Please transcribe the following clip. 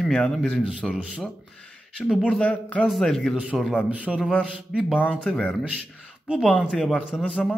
Kimyanın birinci sorusu. Şimdi burada gazla ilgili sorulan bir soru var. Bir bağıntı vermiş. Bu bağıntıya baktığınız zaman